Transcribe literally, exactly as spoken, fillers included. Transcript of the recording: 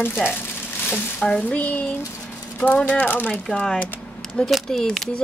That Arlene, Bona, oh my god. Look at these. These